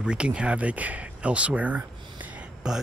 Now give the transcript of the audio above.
Wreaking havoc elsewhere, but